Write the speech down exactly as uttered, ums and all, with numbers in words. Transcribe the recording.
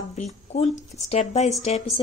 बिल्कुल step by step इसे।